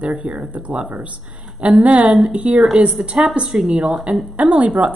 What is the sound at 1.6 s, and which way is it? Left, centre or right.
A woman's voice, right.